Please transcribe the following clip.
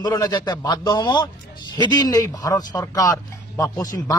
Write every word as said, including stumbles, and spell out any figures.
আন্দোলনে যেতে বাধ্য হব। সেদিন এই ভারত সরকার বা পশ্চিম।